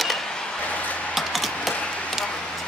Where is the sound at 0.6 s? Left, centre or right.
Left.